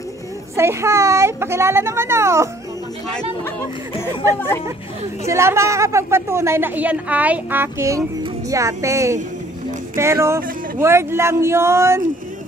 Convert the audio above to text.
Say hi! Pakilala naman oh! Sila makakapagpatunay na iyan ay aking yate. Pero word lang yon.